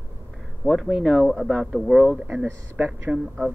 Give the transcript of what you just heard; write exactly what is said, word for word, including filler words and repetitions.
What we know about the world and the spectrum of